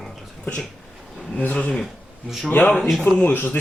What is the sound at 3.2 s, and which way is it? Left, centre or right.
Speech, left.